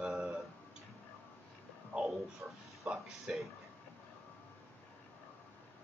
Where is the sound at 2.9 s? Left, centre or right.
Centre.